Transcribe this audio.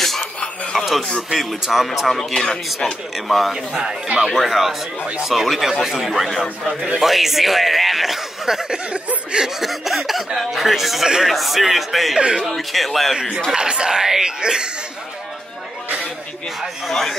I've told you repeatedly, time and time again, not to smoke in my warehouse. So what do you think I'm supposed to do to you right now? Boy, you see what happened? Chris, this is a very serious thing. We can't laugh here. I'm sorry.